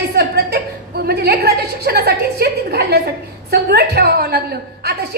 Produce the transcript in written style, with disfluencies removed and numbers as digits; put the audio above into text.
Sir. प्रत्येक म्हणजे लेकराच्या शिक्षणासाठी, शेतीत घालण्यासाठी सगळं ठेवावं लागलं. आता.